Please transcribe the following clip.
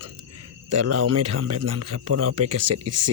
แต่เราไม่ทำแบบนั้นครับ เพราะเราเป็นเกษตรอินทรีย์